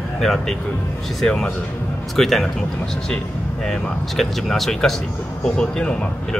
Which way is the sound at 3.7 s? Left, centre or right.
Centre.